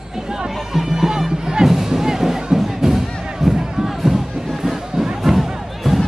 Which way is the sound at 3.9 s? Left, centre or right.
Centre.